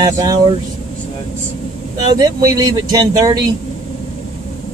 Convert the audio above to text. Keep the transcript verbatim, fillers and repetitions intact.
Half hours? Six. No, didn't we leave at ten thirty?